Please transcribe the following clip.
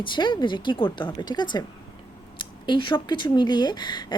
যে কি করতে হবে, ঠিক আছে? এই সব কিছু মিলিয়ে।